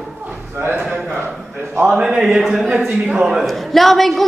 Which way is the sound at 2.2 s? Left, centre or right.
Centre.